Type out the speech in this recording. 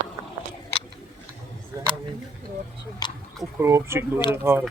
Зелень. Укропчик дуже гарний.